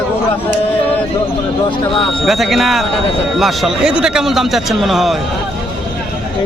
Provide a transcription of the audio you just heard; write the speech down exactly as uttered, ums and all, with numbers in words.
বেচা কিনা মার্শাল। এই দুটো কেমন দাম চাচ্ছেন মনে হয়?